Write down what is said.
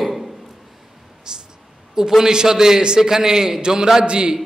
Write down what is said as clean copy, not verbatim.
উপনিষদে সেখানে যমরাজজি।